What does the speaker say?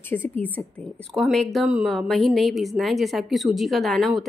अच्छे से पीस सकते हैं। इसको हमें एकदम महीन नहीं पीसना है, जैसे आपकी सूजी का दाना होता।